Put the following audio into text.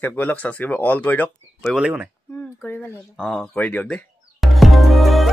Subscribe কৰি লওক, subscribe all কৰি দিয়ক। কৰিব লাগিব নাই? কৰিব লাগিব। অঁ, কৰি দিয়ক দেই।